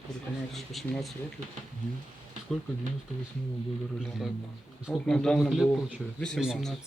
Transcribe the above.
Переконайтесь, 18 років. Сколько 98 года рождения? Сколько От недавно лет було получается? 18.